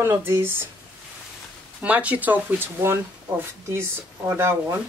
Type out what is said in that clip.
One of these, match it up with one of these other one.